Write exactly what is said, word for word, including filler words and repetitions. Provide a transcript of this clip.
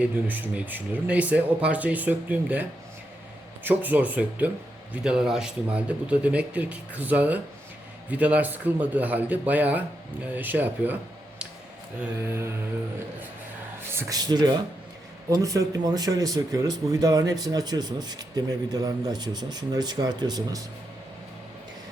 Dönüştürmeyi düşünüyorum. Neyse, o parçayı söktüğümde çok zor söktüm. Vidaları açtığım halde. Bu da demektir ki kızağı vidalar sıkılmadığı halde bayağı şey yapıyor. E, sıkıştırıyor. Onu söktüm. Onu şöyle söküyoruz. Bu vidaların hepsini açıyorsunuz. Şu kitleme vidalarını da açıyorsunuz. Şunları çıkartıyorsunuz.